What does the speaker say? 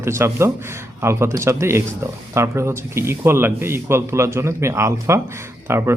চাপ দাও, আলফাতে চাপ দিয়ে এক্স দাও। তারপরে হচ্ছে কি ইকুয়াল লাগবে, ইকুয়াল তোলার জন্য তুমি আলফা, তারপরে।